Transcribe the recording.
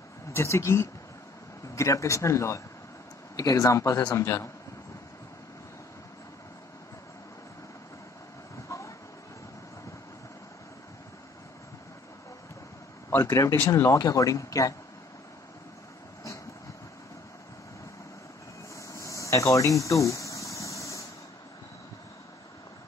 जैसे कि gravitational law है, एक एग्जांपल से समझा रहा हूँ। और ग्रेविटेशनल लॉ के अकॉर्डिंग क्या है, अकॉर्डिंग टू